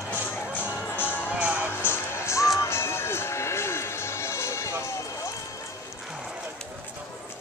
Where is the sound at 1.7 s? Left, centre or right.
Left.